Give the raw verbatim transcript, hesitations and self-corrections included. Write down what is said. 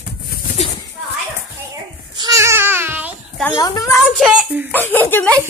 Well, I don't care. Hi. Come on the road trip. To make